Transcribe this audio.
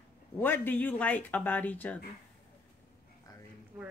What do you like about each other? I mean,